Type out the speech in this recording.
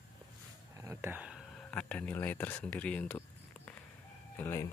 Udah ada nilai tersendiri untuk nilai.